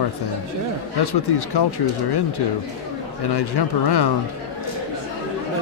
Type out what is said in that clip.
Thing. Sure. That's what these cultures are into. And I jump around.